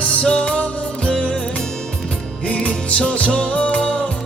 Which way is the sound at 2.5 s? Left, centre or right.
Left.